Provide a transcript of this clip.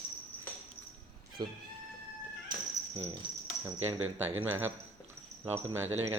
ปึ๊บ นี่ทำแกล้งเดินไต่ขึ้นมาครับ ลอกขึ้นมาจะได้มีการ